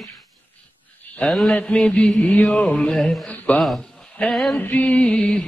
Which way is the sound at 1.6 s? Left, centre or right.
Centre.